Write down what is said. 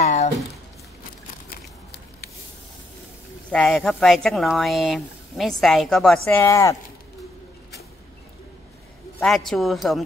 ใส่เข้าไปจักหน่อย ไม่ใส่ก็บ่แซ่บ ป้าชูสม